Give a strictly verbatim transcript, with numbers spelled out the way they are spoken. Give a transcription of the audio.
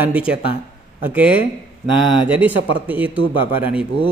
Dicetak. Oke. Nah, jadi seperti itu Bapak dan Ibu.